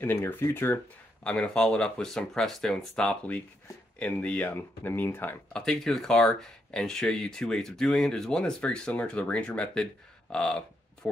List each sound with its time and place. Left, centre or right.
0.0 s speech: left
1.2 s speech: centre
5.5 s speech: centre
10.3 s a sound: centre